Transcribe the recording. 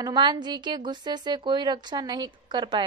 हनुमान जी के गुस्से से कोई रक्षा नहीं कर पाया।